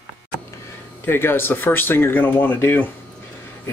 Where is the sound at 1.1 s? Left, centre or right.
Left.